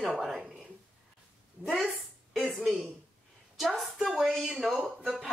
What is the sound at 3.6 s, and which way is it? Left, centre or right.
Speech, centre.